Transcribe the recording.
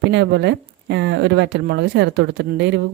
പിന്നെ അതുപോലെ ഒരു വറ്റൽമുളക് ചേർത്ത് കൊടുത്തിട്ടുണ്ട്. എരിവ്.